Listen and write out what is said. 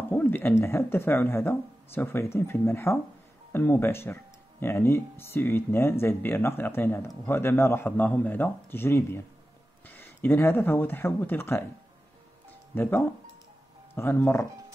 نقول بأن هذا التفاعل هذا سوف يتم في المنحى المباشر، يعني Cu2 زائد Br ناقص يعطينا هذا، وهذا ما لاحظناه ماذا تجريبيا. إذا هذا فهو تحول تلقائي. دابا غنمر.